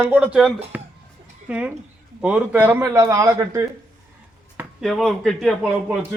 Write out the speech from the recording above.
கூட சேர்ந்து ஒரு திறமை இல்லாத ஆளை கட்டு எவ்வளவு கெட்டியா பொழைச்சு.